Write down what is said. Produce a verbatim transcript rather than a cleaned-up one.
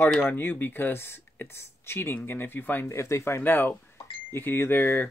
Harder on you because it's cheating, and if you find if they find out, you could either.